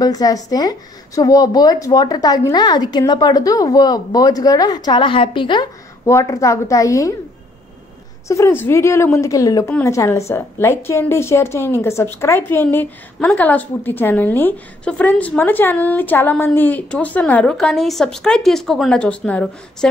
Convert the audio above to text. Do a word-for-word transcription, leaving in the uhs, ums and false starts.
వేస్తే so birds water తాగినా అది కింద పడదు, బర్డ్స్ కూడా చాలా హ్యాపీగా వాటర్ తాగుతాయి. సో ఫ్రెండ్స్, వీడియోలో ముందుకెళ్ళేలోపు మన ఛానల్ లైక్ చేయండి, షేర్ చేయండి, ఇంకా సబ్స్క్రైబ్ చేయండి మన కళాస్ఫూర్తి ఛానల్ని. సో ఫ్రెండ్స్, మన ఛానల్ని చాలామంది చూస్తున్నారు కానీ సబ్స్క్రైబ్ చేసుకోకుండా చూస్తున్నారు.